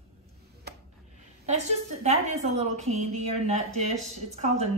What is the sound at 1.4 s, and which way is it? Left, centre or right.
A woman's voice, centre.